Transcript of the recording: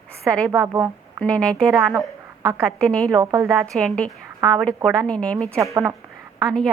సరే బాబు, నేనైతే రాను. ఆ కత్తిని లోపల దాచేయండి, ఆవిడకి కూడా నేనేమీ చెప్పను అని.